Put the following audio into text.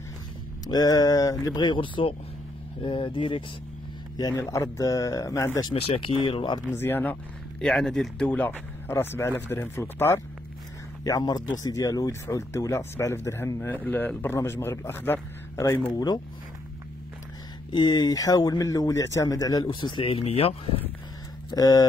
اللي بغى يغرسو direct، يعني الأرض ما عندهاش مشاكل والأرض مزيانه، اعانه ديال الدولة راه 7000 درهم في القطار، يعمر ال dossier ديالو ويدفعوا للدولة 7000 درهم. البرنامج المغرب الأخضر راه يمولو. يحاول من الأول يعتمد على الأسس العلمية.